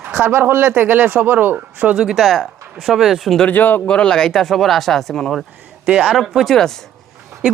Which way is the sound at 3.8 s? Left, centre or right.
Centre.